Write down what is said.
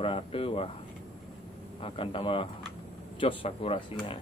Rata, wah, akan tambah jos akurasinya.